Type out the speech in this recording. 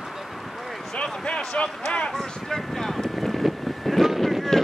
Shut the pass, shut the pass. Put a stick down. Get over here.